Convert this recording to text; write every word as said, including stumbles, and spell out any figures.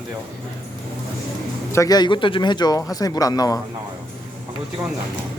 돼요. 자기야, 이것도 좀 해줘. 하선이 물 안 나와. 안 나와요. 방금 찍었는데 안 나와.